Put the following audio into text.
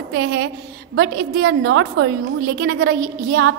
सकते हैं, but if they are not for you, लेकिन अगर ये आप।